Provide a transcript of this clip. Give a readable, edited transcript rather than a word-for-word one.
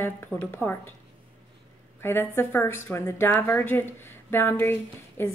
Have pulled apart. Okay, that's the first one. The divergent boundary is